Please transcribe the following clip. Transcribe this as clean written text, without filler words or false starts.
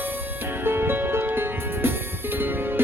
(no speech)